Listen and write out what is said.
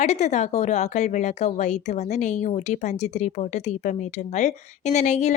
அடுத்ததாக ஒரு அகல் விளக்கை வைத்து வந்து நெய் ஊற்றி பஞ்சுத்திரி போட்டு தீபம் ஏற்றுங்கள். இந்த நெய்யில்